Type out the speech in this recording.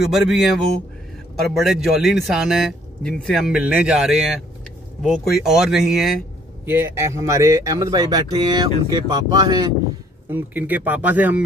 YouTuber भी हैं वो और बड़े जॉली इंसान हैं जिनसे हम मिलने जा रहे हैं। वो कोई और नहीं है, ये हमारे अहमद भाई बैठे हैं, उनके पापा हैं, इनके पापा से हम।